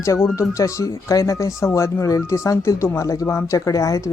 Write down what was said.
त्यांच्याकडून तुमच्याशी काही ना काही संवाद मिळेल. ते सांगतील तुम्हाला की बा आमच्याकडे आहेत.